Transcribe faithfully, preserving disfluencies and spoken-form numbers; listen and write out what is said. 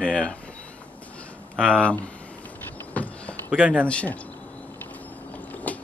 Here. Um, we're going down the shed.